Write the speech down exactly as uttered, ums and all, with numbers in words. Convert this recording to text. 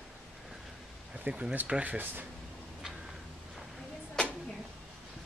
I think we missed breakfast. Maybe it's not in here.